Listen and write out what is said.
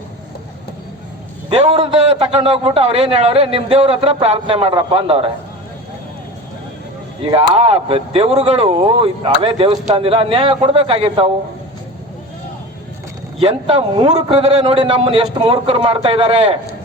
ದೇವ್ರದ್ದು ತಕೊಂಡ್ ಹೋಗ್ಬಿಟ್ಟು ಅವ್ರ ಏನ್ ಹೇಳವ್ರೆ, ನಿಮ್ ದೇವ್ರ ಹತ್ರ ಪ್ರಾರ್ಥನೆ ಮಾಡ್ರಪ್ಪ ಅಂದವ್ರೆ. ಈಗ ದೇವ್ರುಗಳು ಅವೇ ದೇವಸ್ಥಾನದಿಲ್ಲ, ನ್ಯಾಯ ಕೊಡ್ಬೇಕಾಗಿತ್ತವು. ಎಂತ ಮೂರ್ಖರಿದ್ರೆ ನೋಡಿ, ನಮ್ಮನ್ನ ಎಷ್ಟು ಮೂರ್ಖರು ಮಾಡ್ತಾ ಇದ್ದಾರೆ.